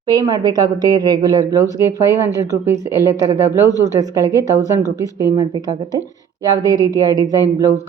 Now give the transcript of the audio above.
Pay ಮಾಡಬೇಕಾಗುತ್ತೆ. Regular ಬ್ಲೌಸ್ಗೆ 500 rupees, ಎಲ್ಲ ಥರದ ಬ್ಲೌಸು ಡ್ರೆಸ್ಗಳಿಗೆ 1000 ರುಪೀಸ್ ಪೇ ಮಾಡಬೇಕಾಗುತ್ತೆ. ಯಾವುದೇ ರೀತಿಯ ಡಿಸೈನ್ ಬ್ಲೌಸ್.